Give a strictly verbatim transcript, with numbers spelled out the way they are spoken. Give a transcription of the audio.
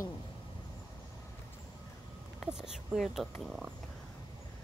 Look at this weird looking one.